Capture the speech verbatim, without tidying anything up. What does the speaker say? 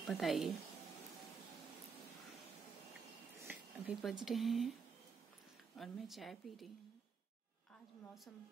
बताइए। अभी बज रहे हैं और मैं चाय पी रही हूँ। आज मौसम।